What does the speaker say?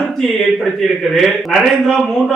அதிருப்தியை ஏற்படுத்தி இருக்குது. நரேந்திரா மூன்றாவது.